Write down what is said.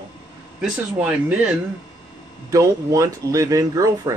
This is why men don't want live-in girlfriends.